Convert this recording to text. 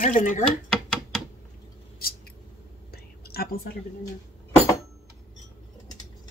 Vinegar. Apple cider vinegar.